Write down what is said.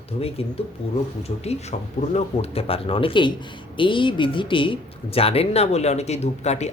মাধ্যমে কিন্তু পুরো পুজোটি সম্পূর্ণ করতে পারেন। অনেকেই এই বিধিটি জানেন না বলে অনেকেই ধূপকাঠি।